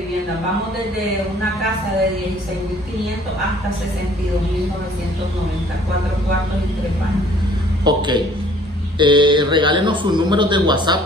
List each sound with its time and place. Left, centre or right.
7.8 s a man's voice: centre